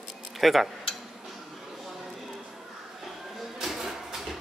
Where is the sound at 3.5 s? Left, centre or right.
Centre.